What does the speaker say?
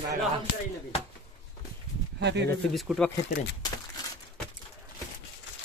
ले, तू बिस्कुटवा खेते रही।